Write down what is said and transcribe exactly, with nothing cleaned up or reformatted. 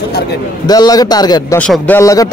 দেড় লাখের টার্গেট দর্শক, দেড় লাখের।